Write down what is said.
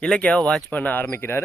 இலக்கியாவை watch பண்ண ஆரம்பிக்கிறாரு.